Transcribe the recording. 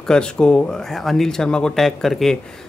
उत्कर्ष को, अनिल शर्मा को टैग करके।